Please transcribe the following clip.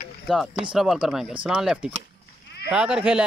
तीसरा बॉल करवाएंगे अरसलान लेफ्टी को, उठाकर खेला।